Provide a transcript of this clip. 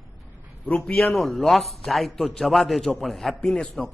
રૂપિયાનો લોસ જાય તો જવા દેજો, પણ હેપીનેસનો.